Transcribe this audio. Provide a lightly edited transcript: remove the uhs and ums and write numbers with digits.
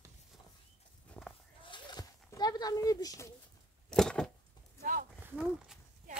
ده بدم بشین. No.